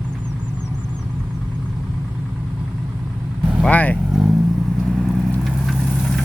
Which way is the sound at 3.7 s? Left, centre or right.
Left.